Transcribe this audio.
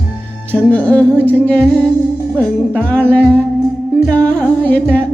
ชะเง้อชะแงเบิ่งตาแล ได้แต่